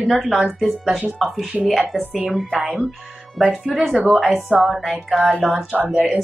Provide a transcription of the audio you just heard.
Did not launch these blushes officially at the same time, but few days ago I saw Nykaa launched on their